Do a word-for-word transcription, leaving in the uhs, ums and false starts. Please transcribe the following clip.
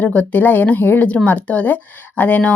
ಗೊತ್ತಿಲ್ಲ, ಏನೋ ಹೇಳಿದ್ರು, ಮರ್ತೋದೆ ಅದೇನೋ.